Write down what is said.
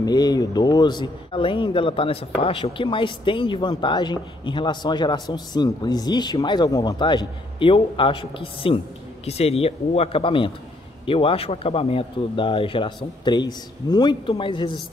12. Além dela estar nessa faixa, o que mais tem de vantagem em relação à geração 5? Existe mais alguma vantagem? Eu acho que sim, que seria o acabamento. Eu acho o acabamento da geração 3 muito mais resistente.